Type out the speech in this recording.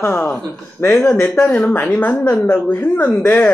내가 내 딴에는 많이 만난다고 했는데.